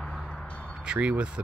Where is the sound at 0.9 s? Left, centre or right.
Right.